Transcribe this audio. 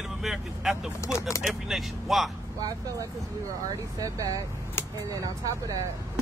Americans at the foot of every nation? Why? Well, I feel like because we were already set back, and then on top of that,